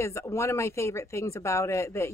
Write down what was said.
Is one of my favorite things about it, that